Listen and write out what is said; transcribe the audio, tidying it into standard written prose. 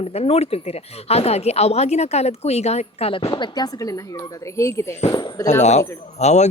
ನೋಡ್ಕೊಳ್ತೀರಾ. ಹಾಗಾಗಿ ಅವಾಗಿನ ಕಾಲಕ್ಕೂ ಈಗ ಕಾಲಕ್ಕೂ ವ್ಯತ್ಯಾಸಗಳನ್ನ ಹೇಳೋದಾದ್ರೆ ಹೇಗಿದೆ ಬದಲಾವಣೆಗಳು? ಆವಾಗ.